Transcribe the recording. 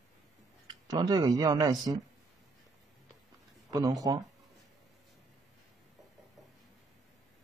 装这个一定要耐心，不能慌。